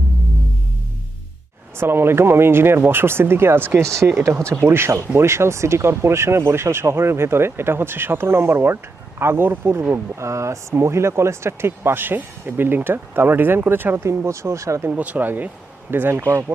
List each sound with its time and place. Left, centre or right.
1.8 s speech: right
3.8 s speech: right
14.0 s speech: right
14.8 s speech: right